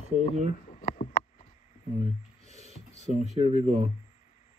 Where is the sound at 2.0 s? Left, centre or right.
Right.